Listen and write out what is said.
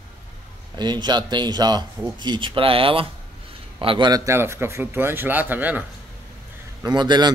A gente já tem já o kit para ela. Agora a tela fica flutuante lá, tá vendo? No modelo